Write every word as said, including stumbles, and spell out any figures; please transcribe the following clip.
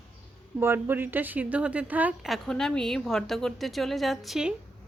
বটবটিটা সিদ্ধ হতে থাক, এখন আমি ভর্তা করতে চলে যাচ্ছি।